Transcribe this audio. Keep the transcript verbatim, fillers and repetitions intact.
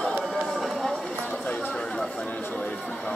I'll tell you a story about financial aid for college.